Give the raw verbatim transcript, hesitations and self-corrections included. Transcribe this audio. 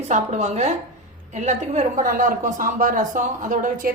சாப்பிடுவாங்க. எல்லாத்துக்குமே ரொம்ப நல்லா இருக்கும். சாம்பார், ரசம் அதோட சேர்த்து.